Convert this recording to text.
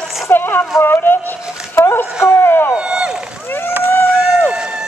Sam Rodich, first goal.